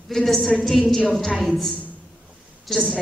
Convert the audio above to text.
with the certainty of tides, just like